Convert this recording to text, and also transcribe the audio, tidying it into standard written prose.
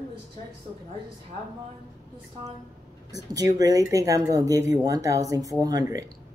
This check, so can I just have mine this time? Do you really think I'm going to give you 1,400?